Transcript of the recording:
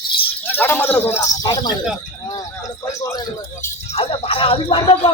வடமதுரை சொல்றான். வடமதுரை. அதுக்கு வரதான்.